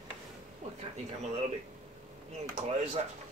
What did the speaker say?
Why can't you come a little bit closer?